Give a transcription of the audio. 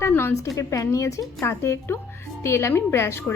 একটা ননস্টিকের প্যান নিয়েছি, তাতে একটু তেল আমি ব্রাশ করে।